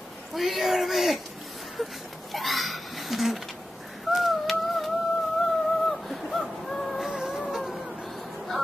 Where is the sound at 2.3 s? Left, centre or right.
Centre.